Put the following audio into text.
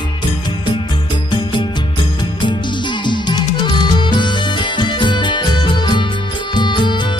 (no speech)